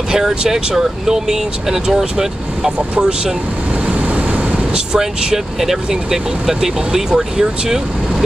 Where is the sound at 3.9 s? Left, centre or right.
Right.